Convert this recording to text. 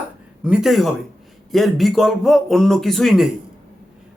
নিতেই হবে, এর বিকল্প অন্য কিছুই নেই।